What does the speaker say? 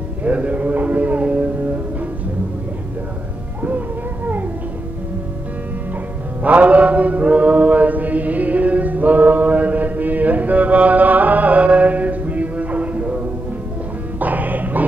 Together we'll live until we die. Our love will grow as the years flow, and at the end of our lives we will know.